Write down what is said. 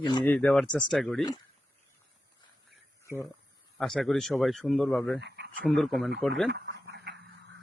নিয়ে দেওয়ার চেষ্টা করি। তো আশা করি সবাই সুন্দরভাবে সুন্দর কমেন্ট করবেন।